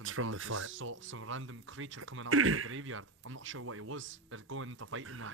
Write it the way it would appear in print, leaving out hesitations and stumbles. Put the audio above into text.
From the fight. Saw some random creature coming out of the graveyard. I'm not sure what it was. They're going to fight in that.